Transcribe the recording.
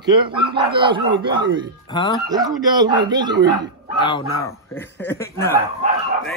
Yeah, these little guys want to visit with you. Huh? These little guys want to visit with you. Oh, no. No.